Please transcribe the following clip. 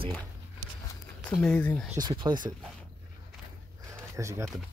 It's amazing. Just replace it. Because you got the